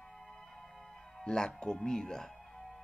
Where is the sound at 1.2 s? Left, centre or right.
Centre.